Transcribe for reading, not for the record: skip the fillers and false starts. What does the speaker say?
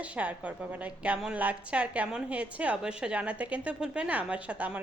Share করবো বলে। কেমন লাগছে আর কেমন হয়েছে অবশ্য জানাতে কিন্তু ভুলবে না। আমার সাথে আমার।